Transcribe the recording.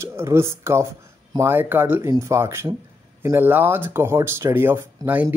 Risk of myocardial infarction in a large cohort study of 90.